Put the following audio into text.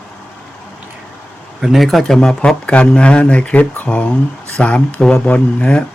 วันนี้ก็จะมาพบกันนะฮะในคลิปของ 3 ตัวบนนะฮะ